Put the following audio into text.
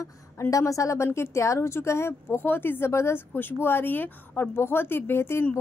अंडा मसाला बनके तैयार हो चुका है। बहुत ही ज़बरदस्त खुशबू आ रही है और बहुत ही बेहतरीन।